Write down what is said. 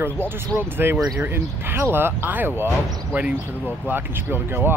With Wolters World, and today we're here in Pella, Iowa, waiting for the little glockenspiel to go